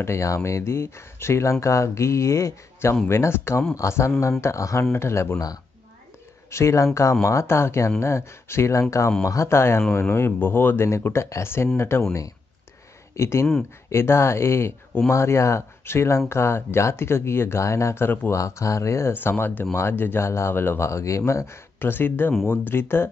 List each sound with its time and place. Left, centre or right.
0.0 s speech: left
6.5 s speech: left
10.9 s speech: left
18.3 s speech: left
19.1 s speech: left
21.7 s speech: left